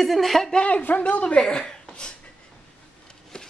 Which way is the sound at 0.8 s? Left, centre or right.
Left.